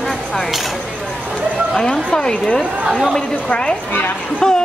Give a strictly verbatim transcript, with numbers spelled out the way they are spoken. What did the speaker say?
Not sorry. I am sorry, dude. You want me to do cry? Yeah.